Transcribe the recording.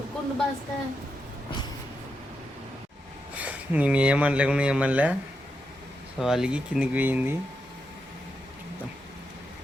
కుండు భాస్కర్. నేను ఏమనలేకుండా ఏమనలే. సో అలిగి కిందికి పోయింది. చూద్దాం.